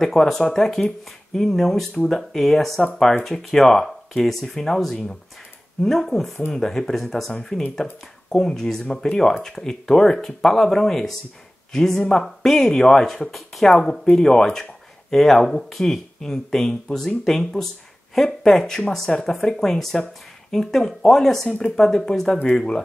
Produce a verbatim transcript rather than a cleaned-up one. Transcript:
Decora só até aqui e não estuda essa parte aqui, ó, que é esse finalzinho. Não confunda representação infinita com dízima periódica. Heitor, que palavrão é esse? Dízima periódica, o que que é algo periódico? É algo que, em tempos em tempos, repete uma certa frequência. Então, olha sempre para depois da vírgula.